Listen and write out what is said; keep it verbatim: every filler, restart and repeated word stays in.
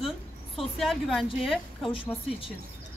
Sosyal güvenceye kavuşması için.